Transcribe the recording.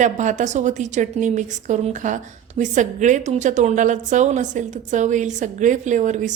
त्या भातासोबत ही चटणी मिक्स करून खा. तुम्ही सगळे तुमच्या तोंडाला चव नसेल तर चव येईल, सगळे फ्लेवर.